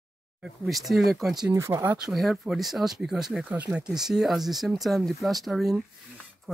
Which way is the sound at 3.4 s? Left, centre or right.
Centre.